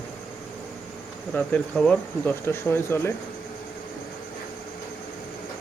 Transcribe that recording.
রাতের খাবার 10টার সময় চলে।